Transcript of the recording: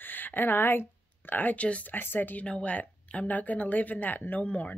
And I said, you know what? I'm not going to live in that no more.